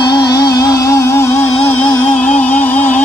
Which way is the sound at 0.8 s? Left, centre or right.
Left.